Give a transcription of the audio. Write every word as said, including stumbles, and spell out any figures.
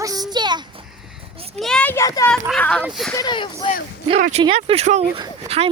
Ще. Ні, я там сокирою вбив. Коротше, я пішов. Хай.